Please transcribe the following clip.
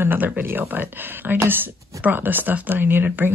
Another video, but I just brought the stuff that I needed to bring.